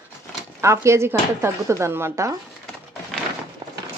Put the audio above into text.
Half KG కంటే తగ్గుతుంది అనమాట.